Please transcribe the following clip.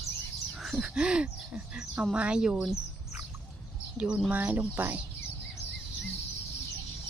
เอาไม้โยน โยนไม้ลงไป